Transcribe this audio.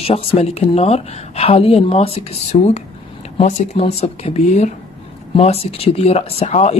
الشخص ملك النار حاليا ماسك السوق، ماسك منصب كبير، ماسك كذي رأس عائلة.